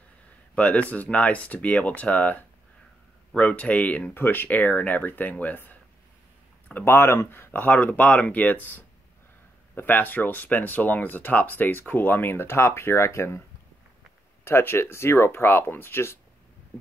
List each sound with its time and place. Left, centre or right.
0.6 s speech: left
4.1 s speech: left
6.7 s speech: left
14.4 s speech: left